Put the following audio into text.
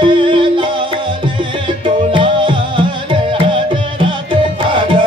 लाल गुलाल हजरत।